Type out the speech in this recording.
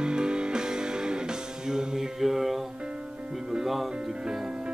You and me, girl, we belong together.